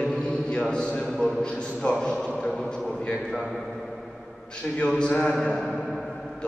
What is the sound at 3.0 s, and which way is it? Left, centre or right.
Speech, centre.